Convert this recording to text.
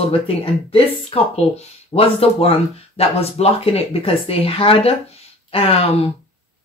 Sort of a thing. And this couple was the one that was blocking it because they had